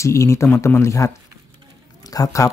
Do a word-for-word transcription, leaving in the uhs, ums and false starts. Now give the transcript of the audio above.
Ini teman-teman lihat.